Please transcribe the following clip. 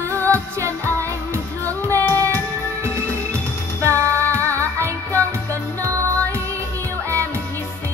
Bước chân anh thương mến, và anh không cần nói yêu em hy sinh.